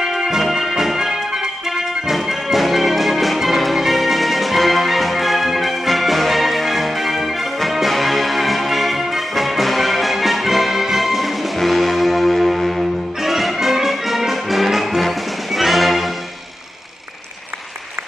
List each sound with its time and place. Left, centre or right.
0.0 s music: centre